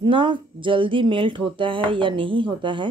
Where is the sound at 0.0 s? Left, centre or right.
Centre.